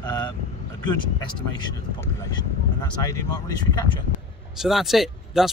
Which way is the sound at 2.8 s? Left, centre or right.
Centre.